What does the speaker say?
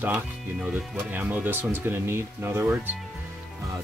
Stock, you know that what ammo this one's going to need, in other words.